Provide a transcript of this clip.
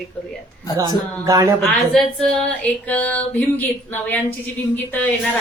करूयात. गाण्याबद्दल. आजच एक भीमगीत, नव्यांची जी भीमगीत येणार.